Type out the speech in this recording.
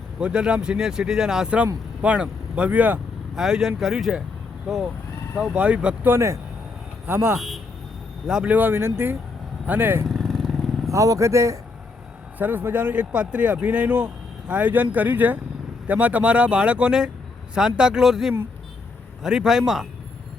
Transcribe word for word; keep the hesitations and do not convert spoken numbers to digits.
Bhojalram senior citizen આશ્રમ પણ ભવ્ય આયોજન કર્યું છે, તો સૌ ભાવિ ભક્તોને આમાં લાભ લેવા વિનંતી. અને આ વખતે સરસ મજાનું એક પાત્રીય અભિનયનું આયોજન કર્યું છે, તેમાં તમારા બાળકોને સાન્તાક્લોઝની હરીફાઈમાં.